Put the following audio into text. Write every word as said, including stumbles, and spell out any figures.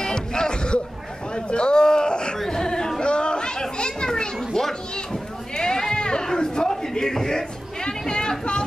Uh, uh, In the ring. What? Yeah. Look who's talking, idiot! Count him out, call.